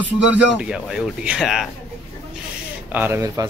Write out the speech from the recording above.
सुधर जाओ। उठ गया भाई, उठ गया, आ रहा मेरे पास।